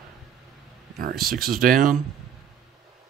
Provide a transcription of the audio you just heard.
All right, 6 is down.